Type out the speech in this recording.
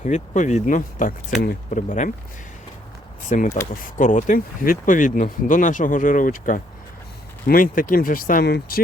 Відповідно, так, це ми приберемо. Це ми також вкоротимо. Відповідно до нашого жировичка ми таким же ж самим чином.